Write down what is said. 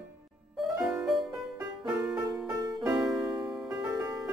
(no speech)